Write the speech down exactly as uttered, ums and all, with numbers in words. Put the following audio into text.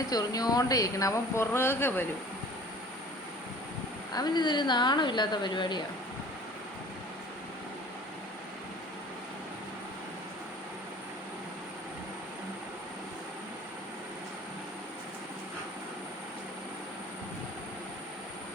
ചൊറിഞ്ഞോണ്ടേ ഇരിക്കണം. അവൻ പുറകെ വരും. അവനിതൊരു നാണമില്ലാത്ത പരിപാടിയാണ്.